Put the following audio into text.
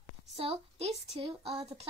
So these two are the